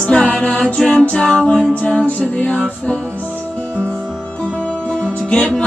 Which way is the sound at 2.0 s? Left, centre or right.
Left.